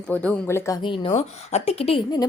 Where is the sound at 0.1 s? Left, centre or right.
Centre.